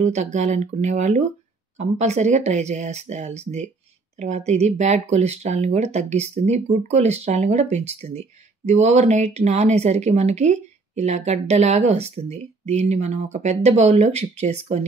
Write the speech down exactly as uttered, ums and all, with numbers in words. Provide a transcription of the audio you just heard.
తగ్గాలనుకునే వాళ్ళు కంపల్సరీగా ట్రై చేయాల్సింది. తర్వాత ఇది బ్యాడ్ కొలెస్ట్రాల్ని కూడా తగ్గిస్తుంది, గుడ్ కొలెస్ట్రాల్ని కూడా పెంచుతుంది. ఇది ఓవర్ నైట్ నానేసరికి మనకి ఇలా గడ్డలాగా వస్తుంది. దీన్ని మనం ఒక పెద్ద బౌల్లోకి షిఫ్ట్ చేసుకొని.